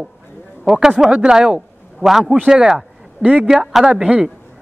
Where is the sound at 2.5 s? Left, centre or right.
Centre.